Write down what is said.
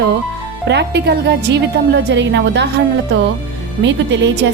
ప్రాక్టికల్గా జీవితంలో జరిగిన ఉదాహరణలతో మీకు తెలియజేస్తాను.